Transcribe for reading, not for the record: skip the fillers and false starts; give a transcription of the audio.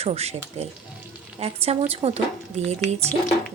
সর্ষের তেল। 1 চামচ মতো দিয়ে দিয়েছি।